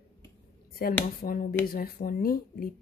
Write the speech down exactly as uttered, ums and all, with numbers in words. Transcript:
Sèlman fonn ou bezwen fonn ni, li.